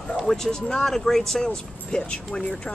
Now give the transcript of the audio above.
Which is not a great sales pitch when you're trying.